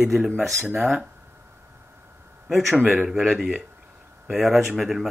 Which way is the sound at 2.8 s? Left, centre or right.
Centre.